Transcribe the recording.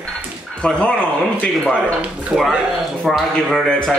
But hold on, let me think about it before I give her that type.